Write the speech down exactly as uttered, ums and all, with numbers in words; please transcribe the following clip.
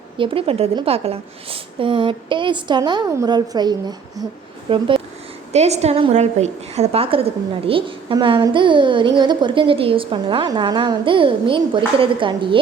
எப்படி பண்ணுறதுன்னு பார்க்கலாம். டேஸ்ட்டான முறால் ஃப்ரைங்க, ரொம்ப டேஸ்ட்டான முறால் ஃப்ரை. அதை பார்க்குறதுக்கு முன்னாடி நம்ம வந்து நீங்கள் வந்து பொரிக்கஞ்சட்டி யூஸ் பண்ணலாம். நானாக வந்து மீன் பொரிக்கிறதுக்காண்டியே.